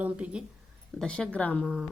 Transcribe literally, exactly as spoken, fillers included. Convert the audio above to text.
ಹಂಪಿಗೆ ದಶಗ್ರಾಮ.